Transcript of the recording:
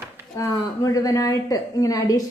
മുഴുവനായിട്ട് ഇങ്ങനെ അഡീഷൻ.